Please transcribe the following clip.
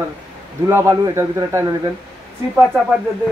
ধুলা বালু এটার ভিতরে টাইনা নেবেন, চিপা চাপা।